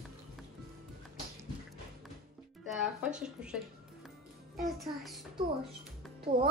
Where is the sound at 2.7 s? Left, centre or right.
Centre.